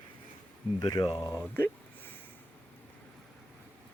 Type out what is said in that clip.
Brody.